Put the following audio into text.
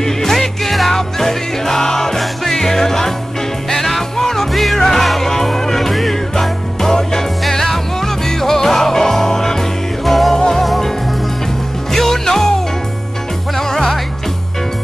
Take it out the sea, and I wanna be right. And I wanna be whole. You know when I'm right.